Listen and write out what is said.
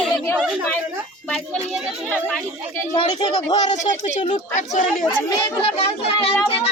বাড়ি থেকে ঘরে সব কিছু লুটপাট করে নিয়েছে।